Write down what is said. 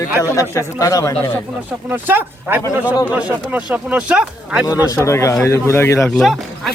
1500 টাকা এই যে ঘোরাগি রাখলো।